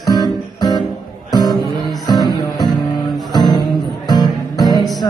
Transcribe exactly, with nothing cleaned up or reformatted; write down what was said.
Is the only thing that makes